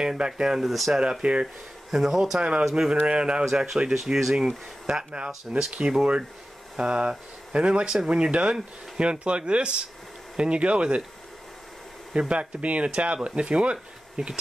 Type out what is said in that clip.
Pan back down to the setup here. And the whole time I was moving around, I was actually just using that mouse and this keyboard. And then, like I said, when you're done, you unplug this and you go with it. You're back to being a tablet. And if you want, you can